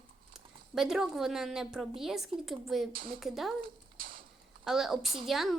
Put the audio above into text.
Бедрок вона не проб'є, скільки б ви не кидали. Але обсидіан.